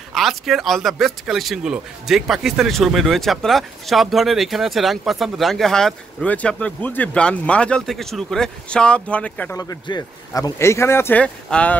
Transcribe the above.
আজকের all the best কালেকশনগুলো যে পাকিস্তানি শোরুমে রয়েছে, আপনারা সব ধরনের এখানে আছে রাং পাসান্দ, রাঙ্গা হায়াত রয়েছে, আপনার গুলজি ব্র্যান্ড, মাহাজাল থেকে শুরু করে সব ধরনের ক্যাটালগের ড্রেস। এবং এইখানে আছে।